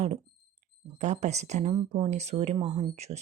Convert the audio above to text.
ఇంకా పసితనం పోని సూరి మొహం చూసి.